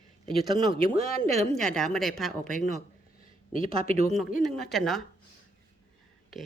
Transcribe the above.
อยู่ข้างนอกอยู่เหมือนเดิมยาดาไม่ได้พาออกไปข้างนอก เดี๋ยวจะพาไปดูข้างนอกนิดนึงเนาะจ้ะเนาะ โอเค